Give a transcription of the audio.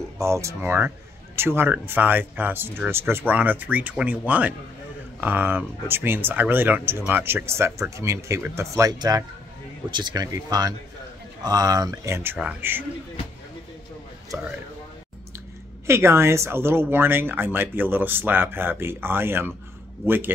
Baltimore. 205 passengers because we're on a 321, which means I really don't do much except for communicate with the flight deck, which is going to be fun, and trash. It's all right. Hey guys, a little warning, I might be a little slap happy. I am wicked.